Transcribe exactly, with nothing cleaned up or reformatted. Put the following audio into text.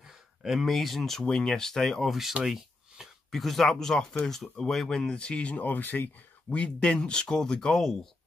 Amazing to win yesterday, obviously, because that was our first away win of the season. Obviously, we didn't score the goal.